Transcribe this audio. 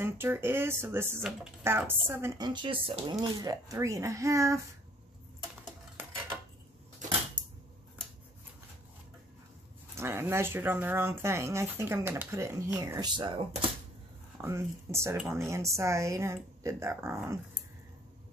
Center is. So this is about 7 inches, so we need it at 3.5. I measured on the wrong thing. I think I'm going to put it in here, so instead of on the inside, I did that wrong.